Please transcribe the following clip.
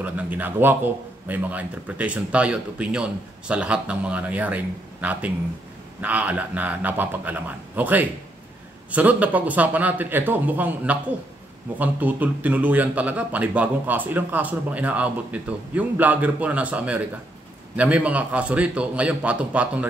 Tulad ng ginagawa ko, may mga interpretation tayo at opinion sa lahat ng mga nangyaring nating na napapag-alaman. Okay. Sunod na pag-usapan natin, eto, mukhang naku, mukhang tinuluyan talaga, panibagong kaso. Ilang kaso na bang inaabot nito? Yung vlogger po na nasa Amerika, na may mga kaso rito, ngayon patong-patong na.